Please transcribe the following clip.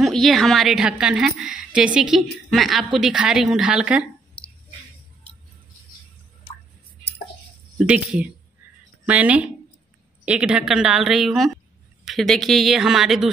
ये हमारे ढक्कन है, जैसे कि मैं आपको दिखा रही हूँ ढालकर। देखिए मैंने एक ढक्कन डाल रही हूँ। फिर देखिए ये हमारे।